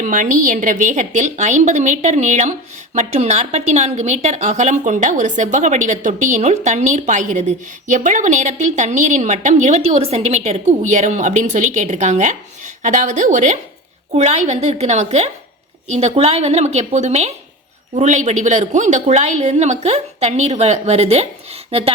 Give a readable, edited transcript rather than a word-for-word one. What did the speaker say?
மணி என்ற வேகத்தில் 50 மீட்டர் நீளம் மற்றும் 44 மீட்டர் அகலம் கொண்ட ஒரு செவ்வக வடிவ தொட்டியினுள் தண்ணீர் பாய்கிறது. எவ்வளவு நேரத்தில் தண்ணீரின் மட்டம் 21 சென்டிமீட்டருக்கு உயரும் அப்படின்னு சொல்லி கேட்டிருக்காங்க. அதாவது ஒரு குழாய் வந்து இருக்கு நமக்கு. இந்த குழாய் வந்து நமக்கு எப்போதுமே உருளை வடிவில் இருக்கும். இந்த குழாயிலிருந்து நமக்கு தண்ணீர் வருது. இந்த